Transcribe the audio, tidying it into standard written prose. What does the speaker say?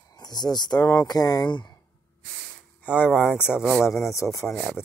This is Thermo King. How ironic, 7-Eleven. That's so funny. I have a